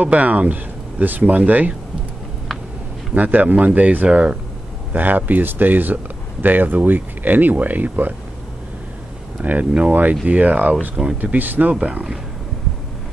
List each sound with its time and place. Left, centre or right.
0.0 s speech: right
3.2 s speech: right
4.9 s speech: right
9.4 s speech: right
11.7 s speech: right